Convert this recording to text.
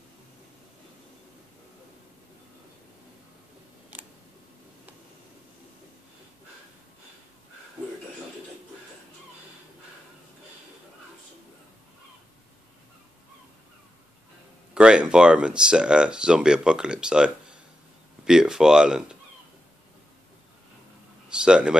Where the hell did I put that? It's got to be around here somewhere. Great environment to set a zombie apocalypse though. Beautiful island. Certainly.